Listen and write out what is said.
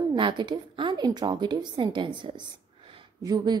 Negative and interrogative sentences. You will